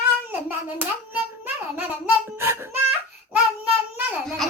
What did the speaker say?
나나나나나나나나나나나나나나나.